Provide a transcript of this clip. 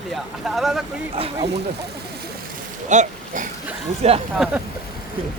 അതാ കുഴി. മൂസിയാ.